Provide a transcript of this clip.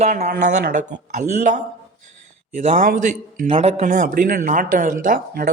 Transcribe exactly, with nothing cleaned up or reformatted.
நாடினா தான் நடக்கும். அல்லாஹ் ஏதாவது நடக்கணும் அப்படின்னு நாட்டம் இருந்தால் நடக்கும்.